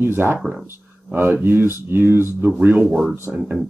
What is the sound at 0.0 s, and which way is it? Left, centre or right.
Speech, right.